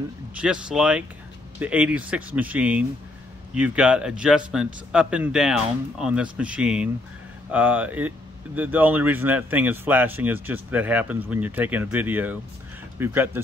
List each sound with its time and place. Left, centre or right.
0.4 s speech: centre